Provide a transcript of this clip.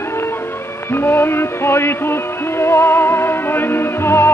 Non sai tu quale.